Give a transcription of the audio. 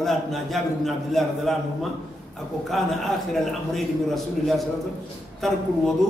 Na Jabir ibn Abdullah radiyallahu anhuma, a ko, كان آخر الأمرين من رسول الله صلى الله عليه وسلم ترك الوضوء.